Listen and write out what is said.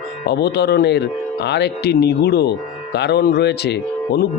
অবতরণের আর একটি নিগূঢ় কারণ রয়েছে।